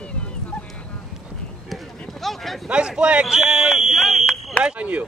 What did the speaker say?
Nice flag, Jay. Nice on you.